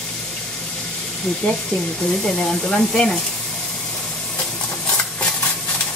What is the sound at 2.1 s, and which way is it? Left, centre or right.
Speech, centre.